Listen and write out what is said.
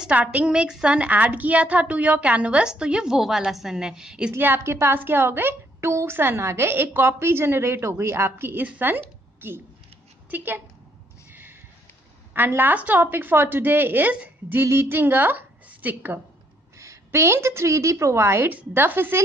Starting में एक सन add किया था to your canvas, तो ये वो वाला सन है, इसलिए आपके पास क्या हो गए, टू सन आ गए, एक कॉपी जनरेट हो गई आपकी इस सन की, ठीक है। And last topic for today is deleting a sticker. Paint 3D provides the facility.